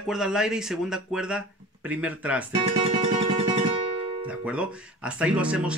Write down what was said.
Cuerda al aire y segunda cuerda, primer traste. ¿De acuerdo? Hasta ahí lo hacemos.